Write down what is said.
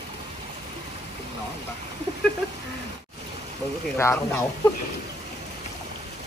Nổi không ta? Bưng có khi nào đầu.